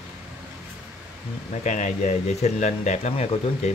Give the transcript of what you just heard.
Mấy cây này về vệ sinh lên đẹp lắm nha cô chú anh chị.